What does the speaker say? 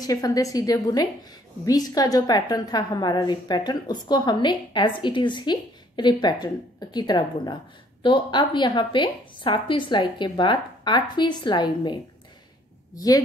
6 फंदे सीधे बुने। बीच का जो पैटर्न था हमारा रिब पैटर्न, उसको हमने as it is he rib pattern की तरह बुना। तो अब यहाँ पे 7वीं सिलाई के बाद 8वीं सिलाई में ये